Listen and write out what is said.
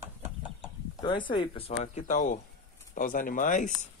Então é isso aí, pessoal. Aqui tá os animais.